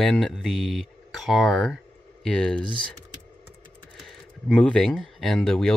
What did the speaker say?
When the car is moving and the wheels